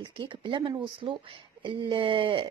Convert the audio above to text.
الكيك بلا ما نوصلوا.